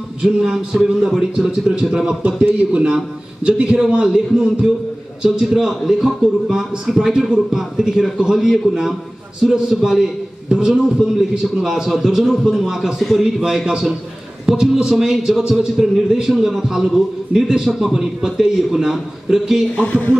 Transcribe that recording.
जुन नाम सबैभन्दा बढी चलचित्र क्षेत्रमा पत्याइएको नाम, जतिखेर उहाँ लेख्नुहुन्थ्यो चलचित्र लेखकको रूपमा, स्क्रिप्ट राइटरको रूपमा त्यतिखेर कहलिएको नाम सुरज सुब्बाले दर्जनौं फिल्म लेखिसक्नु भएको छ, दर्जनौं फिल्म उहाँका सुपरहिट भएका छन्। पछिल्लो समय जब चलचित्र निर्देशन गर्न थाल्नुभयो, निर्देशकमा पनि पत्याइएको नाम र केही अर्थपूर्ण।